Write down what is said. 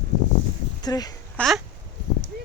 Три. А?